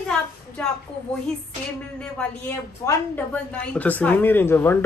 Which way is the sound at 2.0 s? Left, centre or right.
Centre.